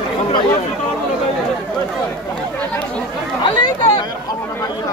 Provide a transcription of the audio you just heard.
عليك.